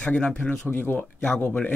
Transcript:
자기 남편을 속이고 야곱을